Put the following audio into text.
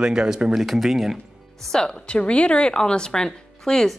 Duolingo has been really convenient. So, to reiterate on this front, please